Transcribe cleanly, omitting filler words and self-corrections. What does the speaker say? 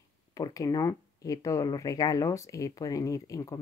¿Por qué no? Todos los regalos pueden ir en